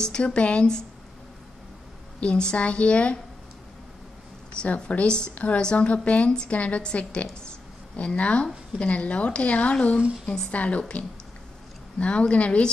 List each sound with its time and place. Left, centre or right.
0.0 s a woman's voice: centre
2.1 s a woman's voice: centre
4.7 s a woman's voice: left
10.5 s a woman's voice: left